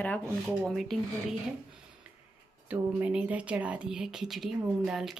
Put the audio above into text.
खराब, उनको वॉमिटिंग हो रही है। तो मैंने इधर चढ़ा दी है खिचड़ी मूंग दाल की।